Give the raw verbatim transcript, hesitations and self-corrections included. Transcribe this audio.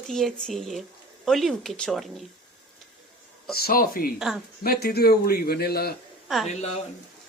Є ці олівки чорні. Sophie, Ah. Metti due olive nella, Ah. nella.